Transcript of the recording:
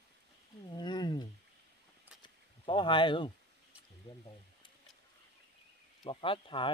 Có hai luôn. Bọc hết thải.